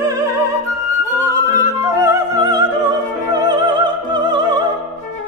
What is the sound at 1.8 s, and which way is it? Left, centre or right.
Opera, centre.